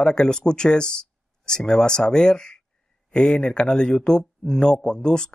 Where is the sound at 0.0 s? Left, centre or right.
Centre.